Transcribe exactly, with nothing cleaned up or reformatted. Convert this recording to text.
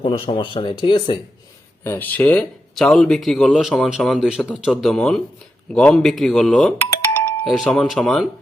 কোনো সমস্যা নেই, ঠিক আছে? হ্যাঁ, সে চাউল বিক্রি করলো সমান সমান দুইশত চোদ্দ মন, গম বিক্রি করলো সমান সমান।